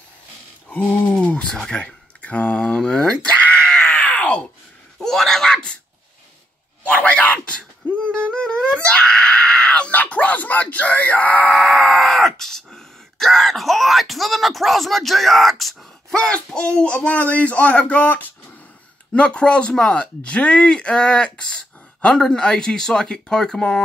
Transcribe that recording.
Ooh, so okay. Come and go! What is it? What do we got? No! Necrozma GX! Get hyped for the Necrozma GX! First pull of one of these I have got. Necrozma GX. 180 Psychic Pokemon.